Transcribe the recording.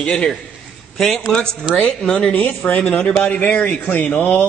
You get here. Paint looks great, and underneath, frame and underbody very clean all